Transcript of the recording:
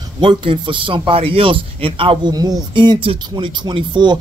Working for somebody else, and I will move into 2024.